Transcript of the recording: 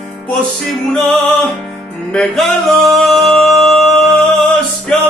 Πως ήμουνα μεγάλος.